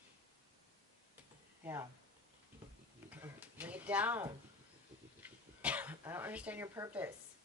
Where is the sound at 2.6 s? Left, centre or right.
Centre.